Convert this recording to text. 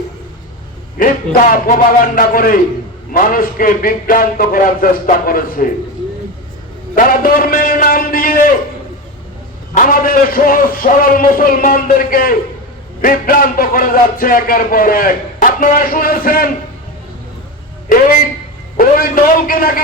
মিথ্যা প্রপাগান্ডা করে মানুষকে বিভ্রান্ত করার চেষ্টা করেছে। তারা ধর্মের নাম দিয়ে আমাদের সহজ সরল মুসলমানদেরকে বিভ্রান্ত করে যাচ্ছে একের পর এক। আপনারা শুনেছেন, ওই দলকে নাকি।